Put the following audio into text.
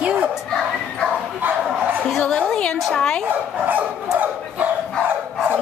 Cute. He's a little hand shy. So